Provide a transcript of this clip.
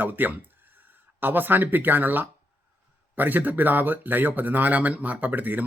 ദൗത്യം അവസാനിപ്പിക്കാനുള്ള പരിശുദ്ധ പിതാവ് ലയോ 14 മാർപ്പാപ്പയുടെ തീരുമാനം.